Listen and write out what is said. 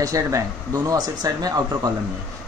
Cash at bank दोनों asset side में, outer column में।